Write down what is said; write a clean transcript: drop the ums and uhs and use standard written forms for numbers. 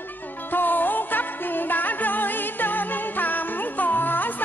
Thổ cấp đã rơi trên thảm cỏ.